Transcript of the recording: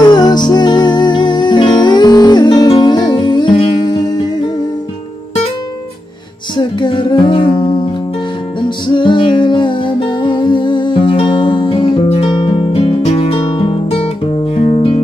Sekarang dan selamanya.